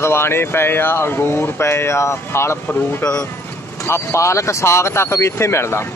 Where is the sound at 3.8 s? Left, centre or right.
Left.